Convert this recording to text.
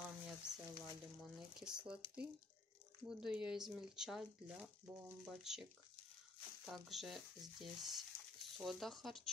Я взяла лимонной кислоты. Буду ее измельчать для бомбочек. Также здесь сода харчевая.